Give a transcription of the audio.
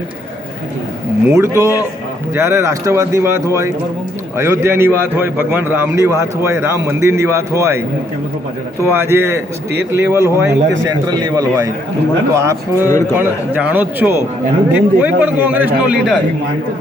મૂળ તો જ્યારે રાષ્ટ્રવાદની વાત હોય, અયોધ્યાની વાત હોય, ભગવાન રામની વાત હોય, રામ મંદિરની વાત હોય, તો આજે સ્ટેટ લેવલ હોય કે સેન્ટ્રલ લેવલ હોય, તો આપ પણ જાણો જ છો કે કોઈ પણ કોંગ્રેસનો લીડર.